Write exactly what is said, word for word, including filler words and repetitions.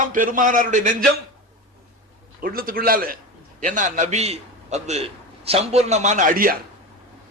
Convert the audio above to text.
பெருமானாருடைய நெஞ்சம் உள்ளத்துக்குள்ளால. ஏன்னா நபி வந்து சம்பூர்ணமான அடியார்.